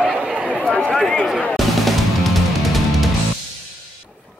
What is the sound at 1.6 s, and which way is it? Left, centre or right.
Music, centre.